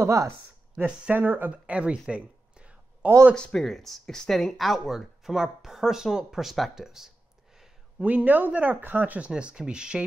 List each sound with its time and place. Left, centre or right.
0.0 s speech: right
1.1 s speech: right
1.5 s a sound: right
3.3 s speech: centre
3.6 s speech: centre
8.0 s speech: right
9.3 s speech: centre